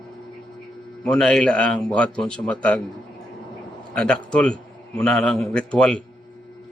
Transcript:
Muna ila ang buhaton sa matag daktol, muna ang ritual.